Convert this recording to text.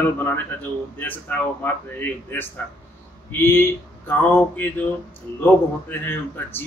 बनाने का जो उद्देश्य था वो मात्र यही उद्देश्य था कि गांव के जो लोग होते हैं उनका।